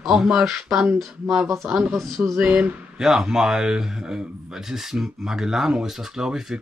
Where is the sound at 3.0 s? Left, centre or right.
Centre.